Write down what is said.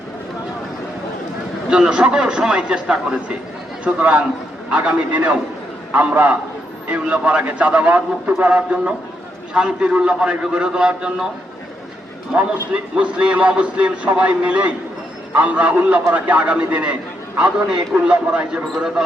জন্য সকল সময় চেষ্টা করেছে। সুতরাং আগামী দিনেও আমরা এই উল্লাপাড়াকে চাঁদাবাজ মুক্ত করার জন্য, শান্তির উল্লাপাড়া হিসেবে গড়ে তোলার জন্য মুসলিম অমুসলিম সবাই মিলেই আমরা উল্লাপাড়াকে আগামী দিনে আধুনিক উল্লাপাড়া হিসেবে গড়ে তোলার।